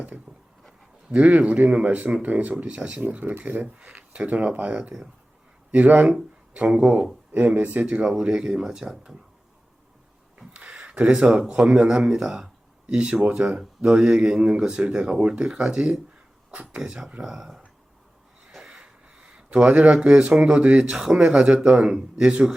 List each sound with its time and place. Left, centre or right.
0.3 s a sound: centre
1.1 s speech: right
3.0 s speech: right
8.2 s speech: centre
10.3 s speech: right
18.4 s a sound: centre
19.5 s speech: right